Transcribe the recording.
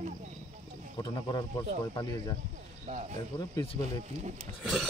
ঘটনা করার পর সবাই পালিয়ে যায়। এরপরে প্রিন্সিপাল এপি।